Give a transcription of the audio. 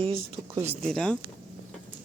109 lira.